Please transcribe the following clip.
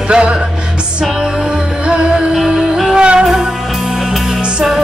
The sun.